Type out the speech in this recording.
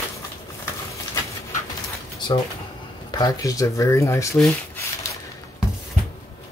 So packaged it very nicely.